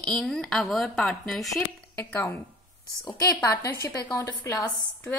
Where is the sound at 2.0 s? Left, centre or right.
Left.